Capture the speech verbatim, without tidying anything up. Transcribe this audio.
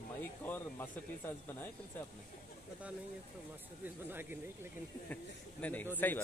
Mic और masterpiece आज बनाए फिर से आपने? पता नहीं है तो मास्टरपीस बना के नहीं, लेकिन नहीं नहीं सही बात।